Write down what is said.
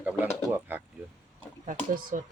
กำลังคั่วผักอยู่ ผักสดๆ